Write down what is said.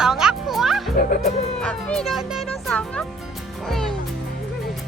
สาร์งับหัว พี่โดนไดโนเสาร์งับ